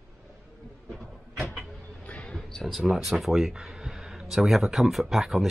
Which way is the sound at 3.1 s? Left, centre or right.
Centre.